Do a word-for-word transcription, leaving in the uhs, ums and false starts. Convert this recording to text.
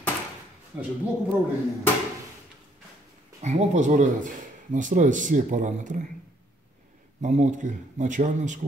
Значит, блок управления. Он позволяет настраивать все параметры намотки, начальную скорость.